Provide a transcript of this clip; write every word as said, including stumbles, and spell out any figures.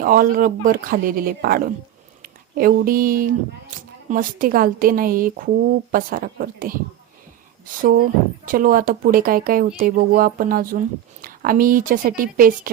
All rubber खाली दिले पाडून. एवढी मस्ती घालते नाही, खूप पसारा करते. सो चलो, आता पुढे काय काय होते बघू आपण अजून. आम्ही हिच्यासाठी पेस्ट्री.